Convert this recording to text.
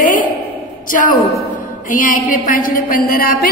14. અહીંયા 1 5 ને 15 આપેલા.